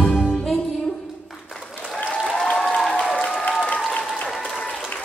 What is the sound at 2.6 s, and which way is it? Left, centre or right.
Applause, centre.